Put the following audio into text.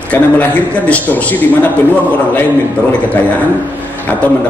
Karena melahirkan distorsi di mana peluang orang lain memperoleh kekayaan atau mendapatkan.